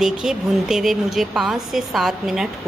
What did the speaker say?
देखिए भूनते हुए मुझे 5 से 7 मिनट।